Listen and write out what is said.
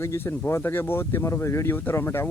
ગયું છે ને ભો તકે બહુ તે મારો ભાઈ વિડીયો ઉતારવા માટે.